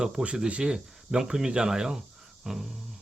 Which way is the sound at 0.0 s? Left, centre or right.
Centre.